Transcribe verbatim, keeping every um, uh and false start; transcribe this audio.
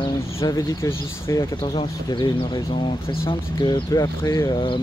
J'avais dit que j'y serais à quatorze heures, il y avait une raison très simple, c'est que peu après euh,